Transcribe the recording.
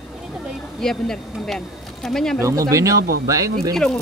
Iya bener, sampean. Sampean nyampe. Lho, ngombene apa? Mbake ngombene. Iki lho.